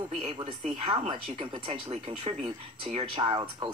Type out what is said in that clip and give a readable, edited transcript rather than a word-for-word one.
Will be able to see how much you can potentially contribute to your child's post.